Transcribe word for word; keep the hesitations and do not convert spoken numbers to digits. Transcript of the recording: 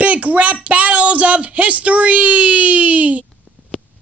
Epic Rap Battles of History!